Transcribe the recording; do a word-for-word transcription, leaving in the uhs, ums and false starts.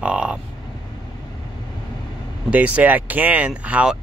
Uh, they say I can, how.